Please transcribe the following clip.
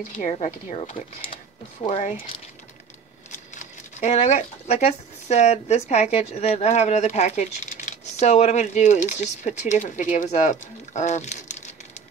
Back in here real quick before I... And I got, like I said, this package, and then I have another package. So what I'm going to do is just put two different videos up.